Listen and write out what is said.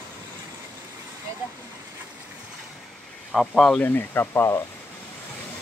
Kapal ini, kapal.